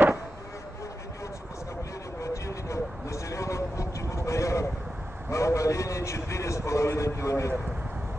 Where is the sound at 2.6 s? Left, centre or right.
Left.